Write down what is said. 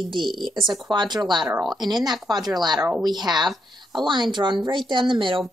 is a quadrilateral, and in that quadrilateral we have a line drawn right down the middle.